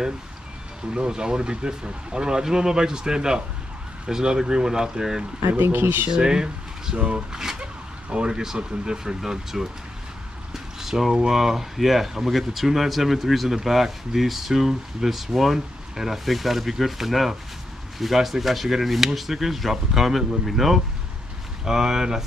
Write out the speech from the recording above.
Who knows? I want to be different. I don't know. I just want my bike to stand out. There's another green one out there, and they look I think he almost the should. same. So I want to get something different done to it. So yeah, I'm gonna get the two 973s in the back, these two, this one, and I think that'll be good for now. If you guys think I should get any more stickers, drop a comment, let me know. And I